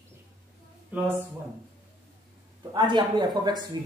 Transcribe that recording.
Plus 1. તો આ જે આપણું f of x.